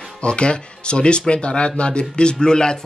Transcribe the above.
Okay, so this printer right now, this blue light.